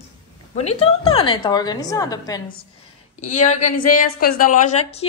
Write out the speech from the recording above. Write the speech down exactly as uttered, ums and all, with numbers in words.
Bonito não tá, né? Tá organizado apenas. E eu organizei as coisas da loja aqui.